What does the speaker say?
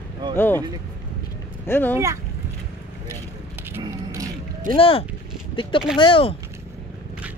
Oh. Binili ko. Ayan oh. 300. Yun na. TikTok na kayo.